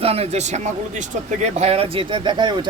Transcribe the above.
জানে যে শ্যামা cloth store থেকে ভাইয়েরা যেটা দেখায় ওইটা।